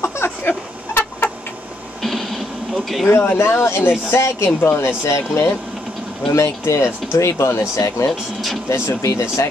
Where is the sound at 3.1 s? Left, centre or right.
Left.